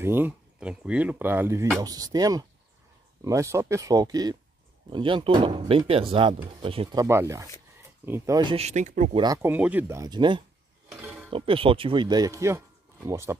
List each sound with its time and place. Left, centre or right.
0.0 s speech: centre; by 9.2 s right
9.2 s speech: centre
10.9 s a sound: centre
11.2 s speech: right